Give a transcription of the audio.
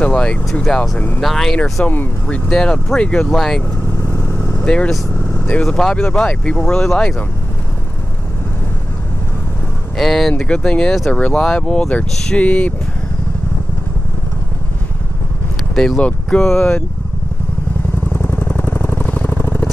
To like 2009 or something. They had a pretty good length. It was a popular bike. People really liked them. And the good thing is they're reliable, they're cheap, they look good. It's